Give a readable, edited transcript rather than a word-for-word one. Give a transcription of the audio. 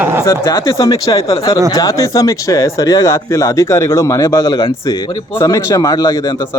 Sir, ಜಾತಿ ಸಮೀಕ್ಷೆ ಆಯ್ತಲ್ಲ ಸರ್, ಜಾತಿ ಸಮೀಕ್ಷೆ ಸರಿಯಾಗಿ ಆಗ್ತಿಲ್ಲ, ಅಧಿಕಾರಿಗಳು ಮನೆ ಬಾಗಿಲಿಗೆ ಅಂಟಿಸಿ ಸಮೀಕ್ಷೆ ಮಾಡಲಾಗಿದೆ ಅಂತ ಸರ್.